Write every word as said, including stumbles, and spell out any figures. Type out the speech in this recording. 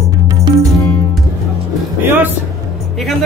Viewers, এখান।